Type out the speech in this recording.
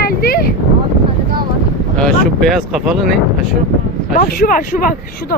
Geldi. Abi bir tane daha var. Ha, şu beyaz kafalı ne? Ha şu. Ha, Bak şu var, şu bak, şu da.